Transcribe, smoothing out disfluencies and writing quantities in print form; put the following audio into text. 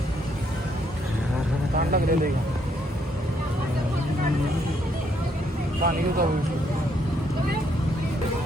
ताण लागलेलं आहे का? पाणी घेऊ जाऊ.